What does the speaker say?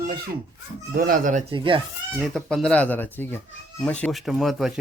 Machine 2000ची घ्या, नाही तर 15,000ची घ्या. मशीन गोष्ट महत्त्वाची.